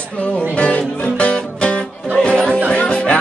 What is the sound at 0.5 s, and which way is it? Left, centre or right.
Music, left.